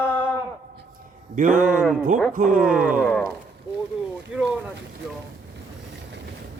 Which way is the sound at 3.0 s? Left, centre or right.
Centre.